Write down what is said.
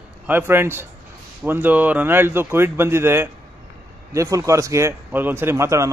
Hi friends, ಒಂದು ರೆನಾಲ್ಡ್ದು Kwid ಬಂದಿದೆ ಜೈಫುಲ್ ಕಾರ್ಸ್ಗೆ. ಅವ್ರಿಗೊಂದ್ಸರಿ ಮಾತಾಡೋಣ.